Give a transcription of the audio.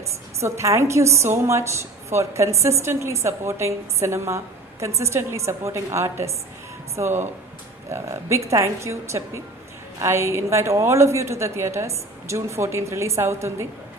So thank you so much for consistently supporting cinema, consistently supporting artist. So big thank you చెప్పి I invite all of you to the theatres. June 14th release అవుతుంది.